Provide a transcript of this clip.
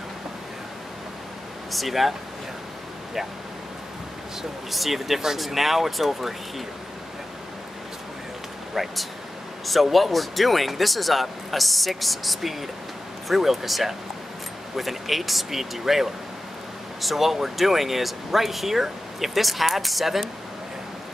See that? Yeah. Yeah. So you see the difference? Now it's over here. Yeah. It's way over. Right. So what we're doing, this is a 6-speed freewheel cassette with an 8-speed derailleur. So what we're doing is right here, if this had 7,